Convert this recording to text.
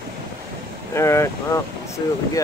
Alright, well, let's see what we get.